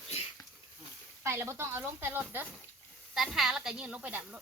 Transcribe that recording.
ไปแล้วบ่ต้องเอาลงแต่รถเด้อ ตัดหางแล้วก็ยื่นลงไปดำรถ